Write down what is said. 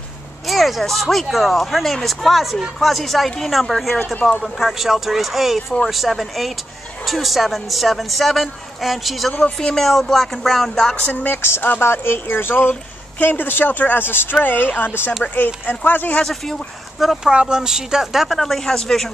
Here's a sweet girl. Her name is Quasi. Quasi's ID number here at the Baldwin Park Shelter is A4782777, and she's a little female black and brown dachshund mix, about 8 years old. Came to the shelter as a stray on December 8th, and Quasi has a few little problems. She definitely has vision